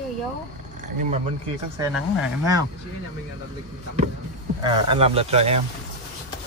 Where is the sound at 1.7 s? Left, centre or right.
Centre.